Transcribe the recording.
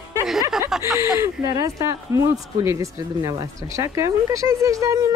Dar asta mult spune despre dumneavoastră, așa că încă 60 de ani.